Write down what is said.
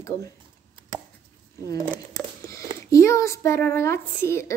Io spero, ragazzi,